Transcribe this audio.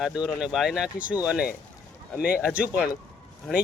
આ દોરોને બાળી નાખીશું અને અમે હજુ પણ ઘણી.